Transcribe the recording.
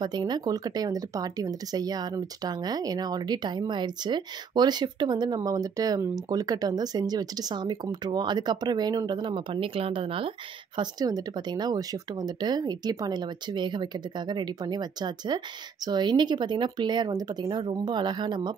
பார்த்திங்கன்னா கொழுக்கட்டையை வந்துட்டு பாட்டி வந்துட்டு செய்ய ஆரம்பிச்சிட்டாங்க. ஏன்னா ஆல்ரெடி டைம் ஆயிடுச்சு. ஒரு ஷிஃப்ட்டு வந்து நம்ம வந்துட்டு கொழுக்கட்டை வந்து செஞ்சு வச்சுட்டு சாமி கும்பிட்டுருவோம். அதுக்கப்புறம் வேணுன்றதை நம்ம பண்ணிக்கலான்றதுனால ஃபஸ்ட்டு வந்துட்டு பார்த்திங்கன்னா ஒரு ஷிஃப்ட்டு வந்துட்டு இட்லி பானையில் வச்சு வேக வைக்கிறதுக்காக ரெடி பண்ணி வச்சாச்சு. ஸோ இன்றைக்கி பார்த்திங்கன்னா பிள்ளையார் வந்து பார்த்திங்கன்னா ரொம்ப அழகாக நம்ம